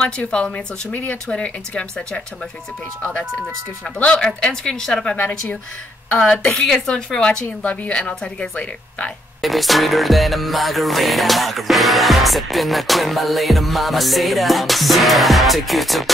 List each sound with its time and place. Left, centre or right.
0.0 s a woman's voice: centre
5.1 s speech: left
6.4 s a woman's voice: centre
9.4 s music: centre